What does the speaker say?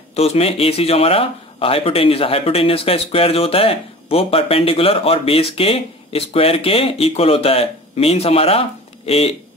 तो उसमें AC जो हमारा हाइपोटेन्यूज है, हाइपोटेन्यूज का स्क्वायर जो होता है वो परपेंडिकुलर और बेस के स्क्वायर के इक्वल होता है। मीन्स हमारा ए।